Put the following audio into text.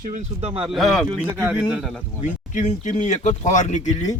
सुद्धा मारलं. हा, विंचूचा काय रिझल्ट आला तुम्हाला? विंची मी एकच फवारणी केली.